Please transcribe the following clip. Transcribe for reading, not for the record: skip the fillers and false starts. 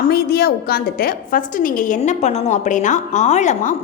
அமைதியாக உட்காந்துட்டு ஃபஸ்ட்டு நீங்கள் என்ன பண்ணணும் அப்படின்னா ஆழமாக